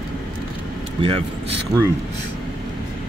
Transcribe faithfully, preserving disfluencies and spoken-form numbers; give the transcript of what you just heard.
We have screws.